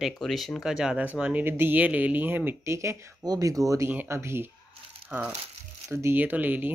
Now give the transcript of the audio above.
Decoration का ज़्यादा सामान नहीं, दिए ले लिए हैं मिट्टी के, वो भिगो दिए हैं अभी। हाँ, तो दिए तो ले लिए।